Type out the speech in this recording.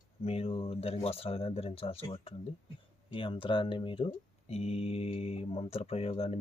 మీరు వస్త్రాలు కానీ ధరించాల్సి ఉంటుంది. ఈ మంత్రాన్ని మీరు ఈ మంత్ర ప్రయోగాన్ని.